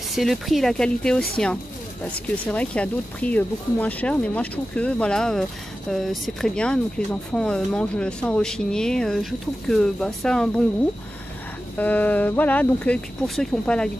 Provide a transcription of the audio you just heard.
C'est le prix et la qualité aussi, hein, parce que c'est vrai qu'il y a d'autres prix beaucoup moins chers, mais moi je trouve que voilà, c'est très bien. Donc les enfants mangent sans rechigner. Je trouve que ça a un bon goût. Voilà, donc et puis pour ceux qui n'ont pas l'habitude.